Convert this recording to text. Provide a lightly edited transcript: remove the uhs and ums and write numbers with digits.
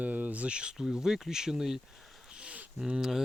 Зачастую виключений.